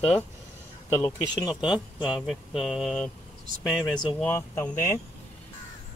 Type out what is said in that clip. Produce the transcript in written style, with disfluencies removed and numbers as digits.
The location of the spare reservoir down there.